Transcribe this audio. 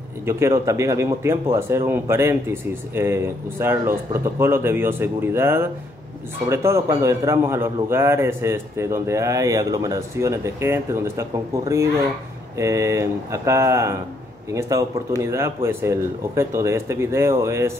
Yo quiero también al mismo tiempo hacer un paréntesis, usar los protocolos de bioseguridad, sobre todo cuando entramos a los lugares donde hay aglomeraciones de gente, donde está concurrido. Acá en esta oportunidad, pues el objeto de este video es